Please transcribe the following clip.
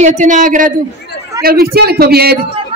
Dobijete nagradu. Jel bi htjeli pobijediti?